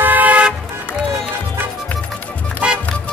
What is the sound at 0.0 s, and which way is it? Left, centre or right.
Toot, right.